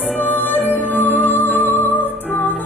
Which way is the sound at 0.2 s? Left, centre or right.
Left.